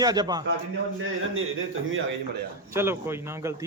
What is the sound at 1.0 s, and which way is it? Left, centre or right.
Speech, right.